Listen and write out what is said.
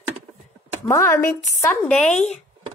Mom, it's Sunday.